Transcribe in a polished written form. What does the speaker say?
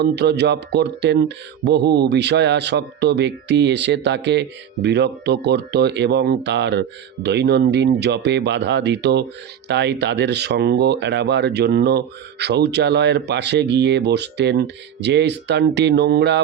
মন্ত্র জপ করতেন। বহু বিষয়াসক্ত ব্যক্তি এসে তাকে বিরক্ত করত এবং তার দৈনন্দিন জপে বাধা দিত। তাই তাদের সঙ্গ এড়াবার জন্য শৌচালয়ের পাশে গিয়ে বসতেন। যে স্থানটি নোংরা।